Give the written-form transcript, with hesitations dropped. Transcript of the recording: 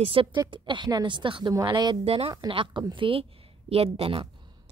Antiseptic إحنا نستخدمه على يدنا، نعقم فيه يدنا.